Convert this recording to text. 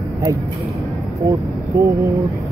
Hey, 4 4.